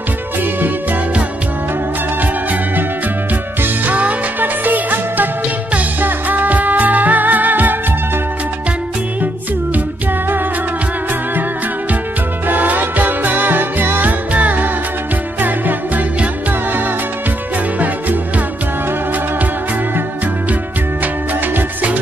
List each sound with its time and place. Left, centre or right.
3.6 s music: right
12.4 s music: right
21.5 s music: right